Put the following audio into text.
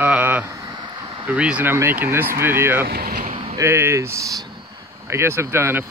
The reason I'm making this video is I guess I've done a